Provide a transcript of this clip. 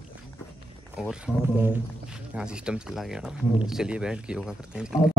और यहाँ सिस्टम चला गया। चलिए बैठ के योगा करते हैं।